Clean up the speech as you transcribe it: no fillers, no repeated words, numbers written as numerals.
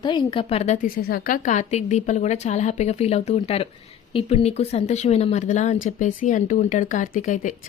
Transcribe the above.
ఇంకా పరదా తీసేశాక కార్తీక్ దీపాలు కూడా చాలా హ్యాపీగా ఫీల్ అవుతూ ఉంటారు. ఇప్పుడు నీకు సంతోషమైన మరదలా అని చెప్పేసి అంటూ ఉంటాడు కార్తీక్ అయితే.